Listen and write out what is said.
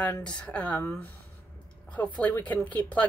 And hopefully we can keep plugging.